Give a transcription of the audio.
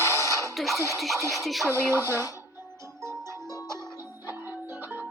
Тиш, тиш, тиш, тиш, тиш, обоюдно.